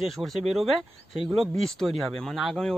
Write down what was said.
যে সর্ষে বেরোবে সেইগুলো বীজ তৈরি হবে, মানে আগামী।